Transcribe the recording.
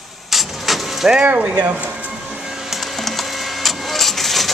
There we go.